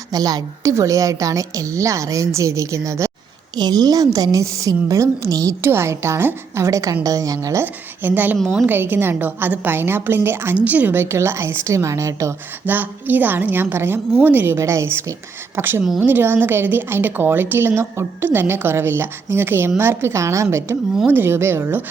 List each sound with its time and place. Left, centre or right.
0.1 s a woman's voice: right
0.7 s a woman's voice: right
3.5 s a woman's voice: right
5.6 s a woman's voice: right
7.6 s a woman's voice: right
12.6 s a woman's voice: right
15.5 s a woman's voice: right